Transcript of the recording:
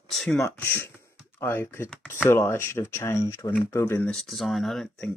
too much I could feel like I should have changed when building this design. I don't think.